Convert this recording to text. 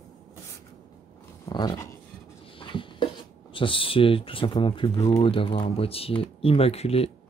Voilà. Ça, c'est tout simplement plus beau d'avoir un boîtier immaculé.